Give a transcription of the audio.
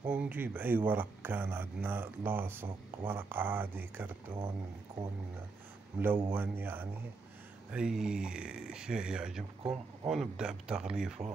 ونجيب أي ورق كان عندنا، لاصق، ورق عادي، كرتون يكون ملون، يعني أي شيء يعجبكم، ونبدأ بتغليفه.